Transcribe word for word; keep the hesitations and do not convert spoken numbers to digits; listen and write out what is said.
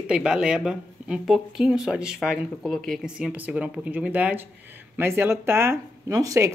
E baleba, um pouquinho só de esfagno que eu coloquei aqui em cima para segurar um pouquinho de umidade. Mas ela tá, não sei.